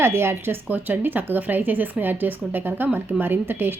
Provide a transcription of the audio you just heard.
అది యాడ్ చేసుకోవచ్చండి. చక్కగా ఫ్రై చేసేసుకుని యాడ్ చేసుకుంటే కనుక మనకి మరింత టేస్ట్.